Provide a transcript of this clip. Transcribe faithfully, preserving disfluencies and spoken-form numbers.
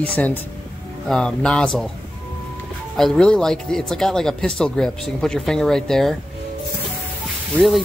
Decent um, nozzle. I really like, the, it's got like a pistol grip, so you can put your finger right there. Really.